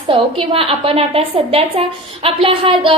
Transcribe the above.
किंवा आपण आता सध्याचा आपला हा.